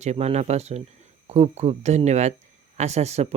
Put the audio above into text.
मनापासून खूप खूप धन्यवाद. असाच सपोर्ट.